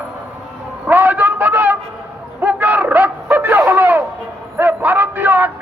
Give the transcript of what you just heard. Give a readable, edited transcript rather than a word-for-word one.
প্রয়োজন বোধে বুকের রক্ত দিয়ে হলো এ ভারতীয়।